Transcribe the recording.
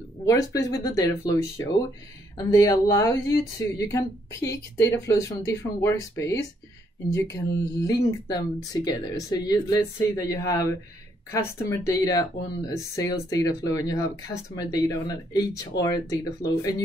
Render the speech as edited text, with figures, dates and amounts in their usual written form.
Workspace with the Dataflow show, and they allow you to, you can pick data flows from different workspace and you can link them together. So let's say that you have customer data on a sales data flow and you have customer data on an HR data flow, and